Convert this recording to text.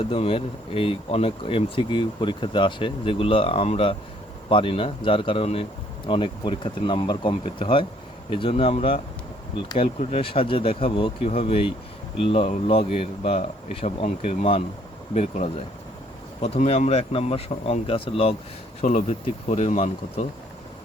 লগারিদমের এই অনেক এমসিকিউ পরীক্ষাতে আসে, যেগুলো আমরা পারি না, যার কারণে অনেক পরীক্ষাতে নাম্বার কম পেতে হয়। এজন্য আমরা ক্যালকুলেটরের সাহায্যে দেখাবো কীভাবে এই লগের বা এসব অঙ্কের মান বের করা যায়। প্রথমে আমরা 1 নম্বর অঙ্কে আছে লগ 16 ভিত্তিক 4-এর মান কত।